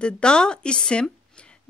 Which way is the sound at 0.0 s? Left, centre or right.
Left.